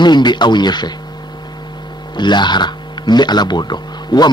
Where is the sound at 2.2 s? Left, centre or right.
Left.